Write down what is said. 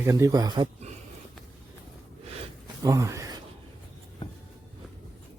กันดีกว่าครับ อ๋อ